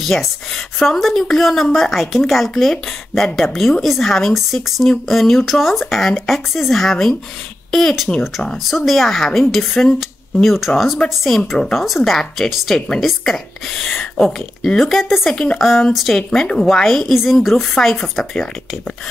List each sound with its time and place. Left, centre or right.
0.0 s a woman's voice: centre
15.6 s speech: centre